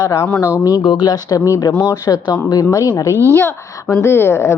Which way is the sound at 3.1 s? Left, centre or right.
Right.